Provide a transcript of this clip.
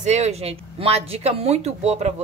Eu, gente, uma dica muito boa pra